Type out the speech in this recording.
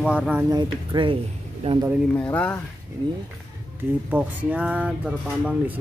Warnanya itu grey dan ini merah. Ini di boxnya terpampang di